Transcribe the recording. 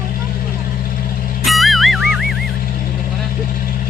(no speech)